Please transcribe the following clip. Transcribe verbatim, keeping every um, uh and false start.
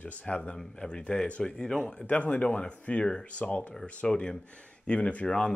Just have them every day. So you don't definitely don't want to fear salt or sodium, even if you're on